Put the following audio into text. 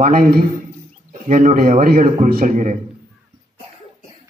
வணங்கி என்னுடைய வரிகளுக்குள் செல்கிறேன்.